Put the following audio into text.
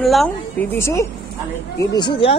Lang, PVC? PVC diyan.